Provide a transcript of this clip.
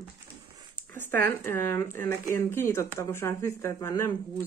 Aztán ennek én kinyitottam, most már füzetet már nem húzom.